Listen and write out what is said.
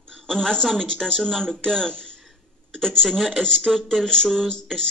On aura ça en méditation dans le cœur. Peut-être, Seigneur, est-ce que telle chose, est-ce